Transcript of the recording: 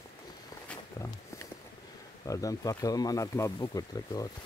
Ta. Vazhdojmë pak edhe ma nalt ma bukur tregohet.